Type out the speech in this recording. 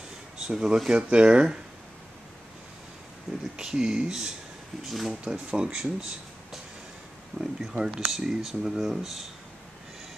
So if you look out there, here are the keys. Here's the multifunctions. Might be hard to see some of those.